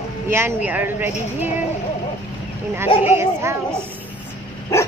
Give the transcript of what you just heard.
Yan, we are already here in Ate Lea's house.